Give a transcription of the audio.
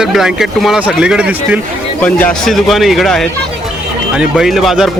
Blanket तुम्हाला सगळीकडे दिसतील, पण जास्ती दुकाने इकडे आहेत आणि बैल बाजार.